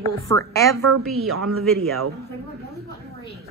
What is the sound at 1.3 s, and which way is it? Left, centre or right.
Speech, right.